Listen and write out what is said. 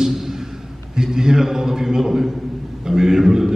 He had a lot of humility. I mean, he really